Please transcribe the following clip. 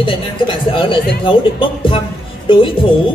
Tài năng các bạn sẽ ở lại sân khấu để bốc thăm đối thủ.